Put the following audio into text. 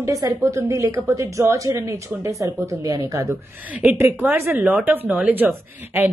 సరిపోతుంది, లేకపోతే డ్రా చేయడం నేర్చుకుంటే సరిపోతుంది అనే కాదు. It requires a lot of knowledge of.